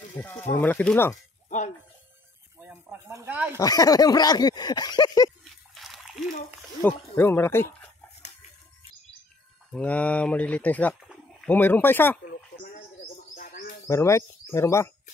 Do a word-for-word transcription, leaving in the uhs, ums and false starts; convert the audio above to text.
May malaki doon ah. Mayang pragman guys. May malaki. Oh, ayun, malaki. Mga maliliit na isda. Oh, mayroon pa isa. Meron ba? Meron ba?